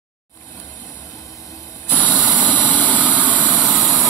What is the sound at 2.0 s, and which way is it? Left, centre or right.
Engine, centre.